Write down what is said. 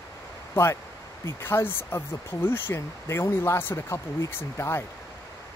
But because of the pollution, they only lasted a couple weeks and died.